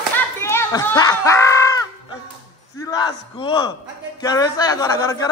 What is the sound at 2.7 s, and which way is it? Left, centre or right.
Speech, centre.